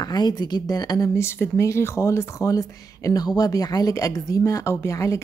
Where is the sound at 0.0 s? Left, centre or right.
Left.